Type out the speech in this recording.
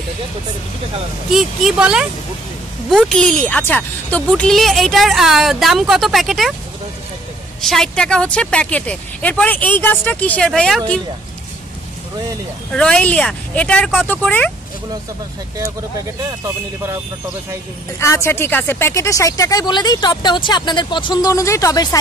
কি কি বলে? বুট লিলি। আচ্ছা, তো বুট লিলি এইটার দাম কত প্যাকেটে? 60 টাকা হচ্ছে প্যাকেটে। এরপরে এই গাছটা কিসের ভাইয়া? কি রয়েলিয়া। এটার কত করে? এগুলো হচ্ছে আপনার 60 টাকা করে প্যাকেটে, টবে নিলে পরে আপনার টবে সাইজ। আচ্ছা ঠিক আছে, প্যাকেটে 60 টাকায় বলে দিই। টবটা হচ্ছে আপনাদের পছন্দ অনুযায়ী টবের সাইজ।